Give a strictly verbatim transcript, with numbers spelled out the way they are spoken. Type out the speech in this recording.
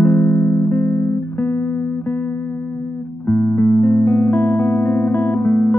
(no speech)